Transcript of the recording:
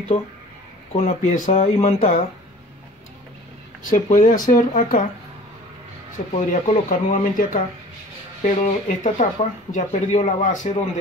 Con la pieza imantada. Se puede hacer acá, se podría colocar nuevamente acá, pero esta tapa ya perdió la base donde